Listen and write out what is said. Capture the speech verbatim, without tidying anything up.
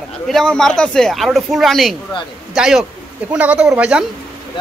এটা আমার মারতাছে, আর ওটা ফুল রানিং। যাই হোক, এ কোনটা কত বড় ভাইজান?